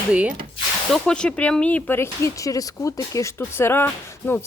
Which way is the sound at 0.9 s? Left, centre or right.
Centre.